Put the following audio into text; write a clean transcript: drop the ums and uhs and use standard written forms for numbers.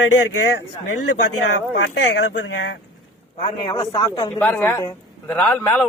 ரெடியா இருக்கு. ஸ்மெல்லு பாத்தீங்கன்னா பட்டைய கலப்புதுங்க. பாருங்க எவ்வளவு சாஃப்டா வந்து பாருங்க. இந்த இறால் மேல.